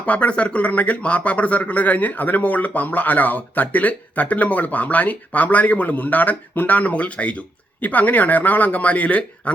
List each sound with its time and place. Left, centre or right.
0.0 s speech: centre